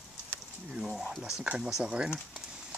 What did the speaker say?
Ja, lassen kein Wasser rein.